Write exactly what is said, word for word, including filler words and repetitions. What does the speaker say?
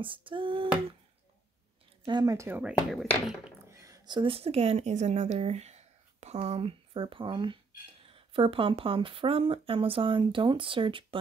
It's done. I have my tail right here with me. So this again is another pom, fur pom, fur pom pom from Amazon. Don't search.